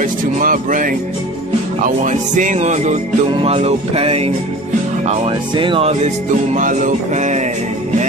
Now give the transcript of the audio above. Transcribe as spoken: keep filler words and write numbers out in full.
To my brain. I wanna sing all through my little pain. I wanna sing all this through my little pain.